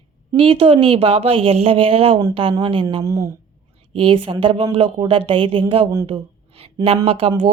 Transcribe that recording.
నీతో నీ బాబా ఎల్లవేళలా ఉంటాను అని నమ్ము. ఏ సందర్భంలో కూడా ధైర్యంగా ఉండు. నమ్మకం.